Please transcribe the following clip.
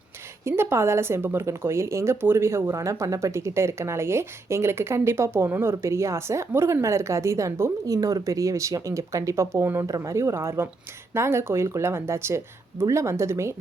இந்த பாதாள சுயம்பு முருகன் கோயில் எங்கள் பூர்வீக ஊரான பண்ணப்பட்டி கிட்ட இருக்கனாலேயே எங்களுக்கு கண்டிப்பாக போகணுன்னு ஒரு பெரிய ஆசை. முருகன் மேலே இருக்க அதீத அன்பும் இன்னொரு பெரிய விஷயம், இங்கே கண்டிப்பாக போகணுன்ற மாதிரி ஒரு ஆர்வம். நாங்கள் கோயிலுக்குள்ளே வந்தாச்சு. உள்ளே வந்ததுமே.